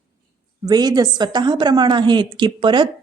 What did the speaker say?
वेद स्वतः प्रमाण आहेत की परत.